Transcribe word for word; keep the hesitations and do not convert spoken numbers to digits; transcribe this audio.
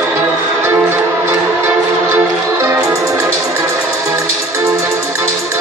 (no speech)